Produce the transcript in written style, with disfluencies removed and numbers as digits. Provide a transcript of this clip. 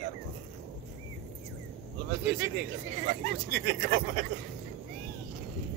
यार, मतलब मैं फेस ही देख रहा था, बाकी कुछ नहीं देखा मैं।